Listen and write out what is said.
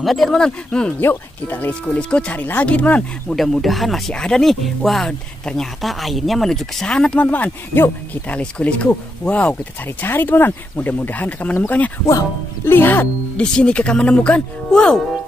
Banget ya teman-teman. Yuk kita let's go cari lagi teman-teman. Mudah-mudahan masih ada nih. Wow, ternyata airnya menuju ke sana teman-teman. Yuk kita let's go. Wow, kita cari-cari teman-teman. Mudah-mudahan kakak menemukannya. Wow, lihat di sini kakak menemukan. Wow.